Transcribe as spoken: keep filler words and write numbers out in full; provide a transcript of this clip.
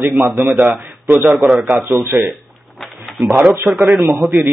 মাধ্যমে তা প্রচার করার কাজ চলছে। ভারত সরকারের মহতি।